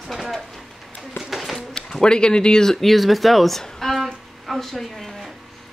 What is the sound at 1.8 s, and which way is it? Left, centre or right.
Speech, centre.